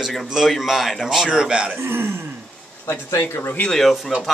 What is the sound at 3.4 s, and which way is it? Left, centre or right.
Speech, left.